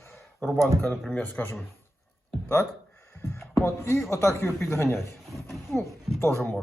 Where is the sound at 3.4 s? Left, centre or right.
Left.